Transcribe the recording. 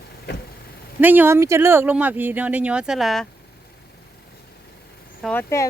ในยอมันจะเลิกลงมาพีเนาะ ในยอซะละ ท้อแต่